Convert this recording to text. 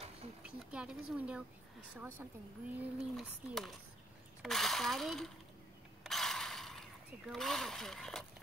He peeked out of his window. He saw something really mysterious. So he decided to go over to it.